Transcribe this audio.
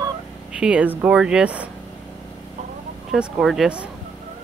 She is gorgeous. Just gorgeous.